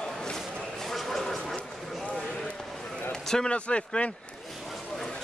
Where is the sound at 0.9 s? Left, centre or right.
Centre.